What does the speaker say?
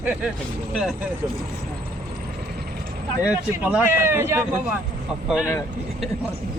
এই হচ্ছে পলাশ।